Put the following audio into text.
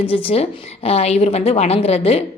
தெரிஞ்சிச்சு இவர் வந்து வணங்குறது.